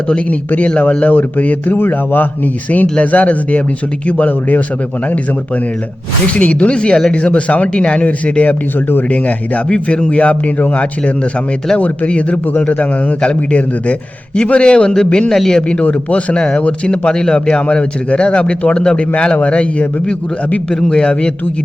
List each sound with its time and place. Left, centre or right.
0.1 s a man's voice: left
3.0 s a man's voice: left
6.3 s a man's voice: left
9.6 s a man's voice: left
15.8 s a man's voice: left
20.9 s a man's voice: left